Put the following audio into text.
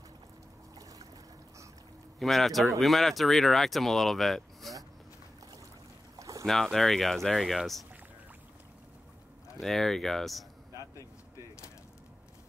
You might have to. We might have to redirect him a little bit. Yeah. No, there he goes. There he goes. There he goes. That thing's big, man.